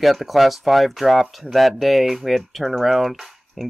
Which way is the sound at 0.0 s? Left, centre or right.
Centre.